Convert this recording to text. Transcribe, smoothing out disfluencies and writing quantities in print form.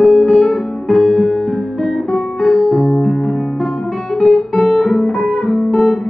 (no speech)